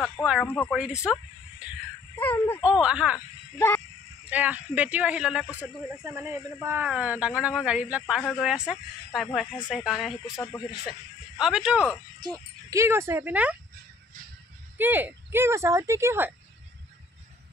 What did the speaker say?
আকৌ আৰম্ভ কৰি দিছোঁ। অ' আহা। এয়া বেটিও আহি ল'লে, কোচত বহি লৈছে। মানে এইপিনৰ পৰা ডাঙৰ ডাঙৰ গাড়ীবিলাক পাৰ হৈ গৈ আছে, তাই ভয় খাইছে, সেইকাৰণে আহি কোচত বহি লৈছে। অ' বেটু, কি গৈছে সেইপিনে? কি গৈছে? সত্যি কি হয়?